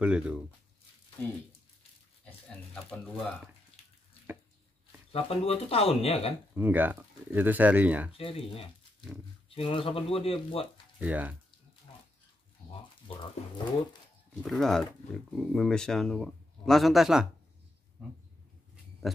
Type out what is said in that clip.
Itu. I SN 82. 82 itu tahunnya kan? Enggak, itu serinya. Serinya. 1982 dia buat. Iya. Wah, berat banget. Berat, itu mimisnya anu kok. Langsung tes lah. Tes.